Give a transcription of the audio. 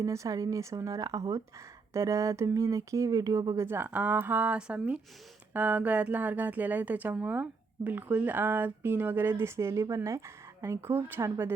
साडी नेसवणार आहोत. तर तुम्ही नक्की व्हिडिओ बघत जा. हा असा मी गळ्यातला हार घातलेला आहे, त्याच्यामुळं बिलकुल पिन वगैरे दिसलेली पण नाही आणि खूप छान पद्धती.